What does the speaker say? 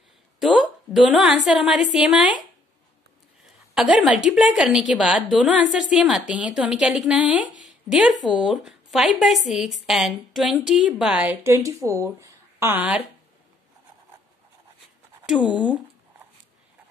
तो दोनों आंसर हमारे सेम आए। अगर मल्टीप्लाई करने के बाद दोनों आंसर सेम आते हैं तो हमें क्या लिखना है, therefore 5/6 and 20/24 are two।